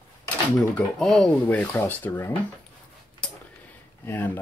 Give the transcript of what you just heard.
We will go all the way across the room, and